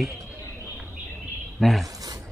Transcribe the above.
Nah.